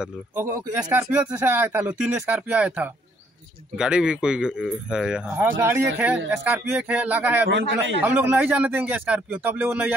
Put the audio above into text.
Scorpio से आया था लोग, 3 स्कॉर्पियो आया था। गाड़ी भी कोई है यहाँ? हाँ, गाड़ी एक है, स्कॉर्पियो एक है, लगा है। हम लोग नहीं जाने देंगे स्कॉर्पियो, तब ले वो नहीं।